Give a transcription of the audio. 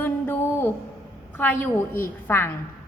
นดูคอยอยู่อีกฝั่ง